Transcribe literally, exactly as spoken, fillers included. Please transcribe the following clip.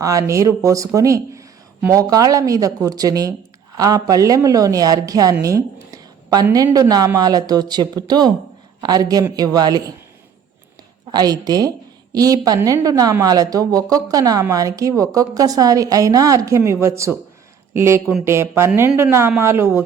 ఆ నీరు పోసుకొని మోకాళ్ల మీద కూర్చుని ఆ పళ్ళెములోని అర్ఘ్యాన్ని పన్నెండు నామాలతో చెబుతూ అర్ఘ్యం ఇవ్వాలి. అయితే ఈ పన్నెండు నామాలతో ఒక్కొక్క నామానికి ఒక్కొక్కసారి అయినా అర్ఘ్యం ఇవ్వచ్చు. లేకుంటే పన్నెండు నామాలు.